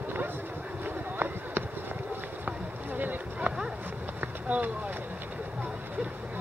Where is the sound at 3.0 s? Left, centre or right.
Right.